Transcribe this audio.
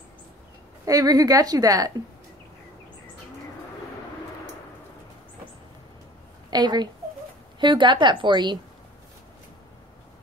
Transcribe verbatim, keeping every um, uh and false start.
Avery, who got you that? Avery, who got that for you?